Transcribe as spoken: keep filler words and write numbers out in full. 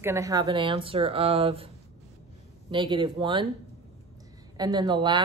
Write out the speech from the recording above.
Gonna have an answer of negative one. And then the last